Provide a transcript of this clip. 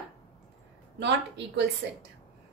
Not equal set.